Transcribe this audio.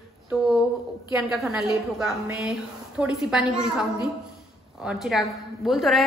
तो कियान का खाना लेट होगा, मैं थोड़ी सी पानी पूरी खाऊंगी और चिराग बोल तो रहे।